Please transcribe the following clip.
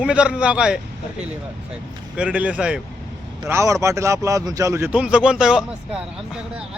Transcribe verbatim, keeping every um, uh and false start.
उमेदवाराचं नाव काय? कर्डिले साहेब. तर आव्हाड पाटील आपला अजून चालूच आहे. तुमचं कोणतं आहे हो? नमस्कार, आमच्याकडे.